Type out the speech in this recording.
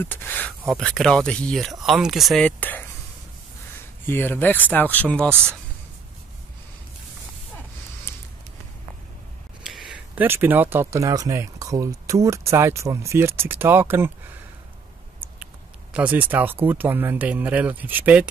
Habe ich gerade hier angesät. Hier wächst auch schon was. Der Spinat hat dann auch eine Kulturzeit von 40 Tagen. Das ist auch gut, wenn man den relativ spät